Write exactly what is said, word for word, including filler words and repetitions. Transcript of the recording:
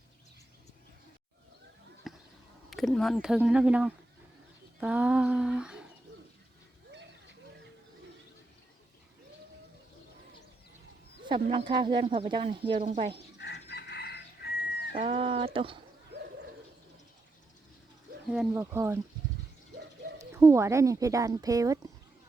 ขึ้นมอนเทิงเนาะพี่น้อง ป้า สำลังคาเฮือนขอพระเจ้านี่เยียวลงไป ป้าโต เฮือนบ่พร หัวได้นี่เพดานเพวัด